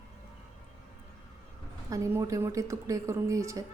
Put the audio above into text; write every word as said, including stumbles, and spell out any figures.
आणि मोठे मोठे तुकडे करून घ्यायचे आहेत.